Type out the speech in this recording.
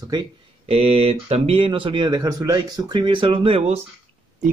¿Ok? También no se olviden de dejar su like, suscribirse a los nuevos y